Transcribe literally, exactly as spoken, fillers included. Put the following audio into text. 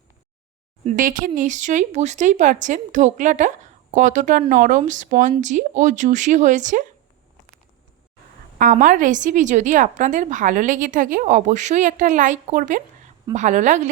দেখে নিশ্চয়ই বুঝতেই পারছেন ধোকলাটা কতটা নরম, স্পঞ্জি ও জুসি হয়েছে। আমার রেসিপি যদি আপনাদের ভালো লেগে থাকে অবশ্যই একটা লাইক করবেন, ভালো লাগলে।